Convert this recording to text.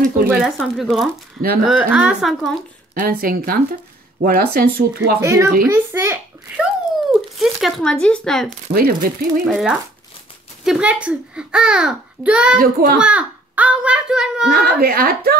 Le collier. Donc voilà, c'est un plus grand. 1,50. 1,50. Voilà, c'est un sautoir doré. Et le prix, c'est 6,99. Oui, le vrai prix, oui. Voilà. T'es prête? 1, 2, De quoi? 3. Au revoir tout le monde. Non, mais attends.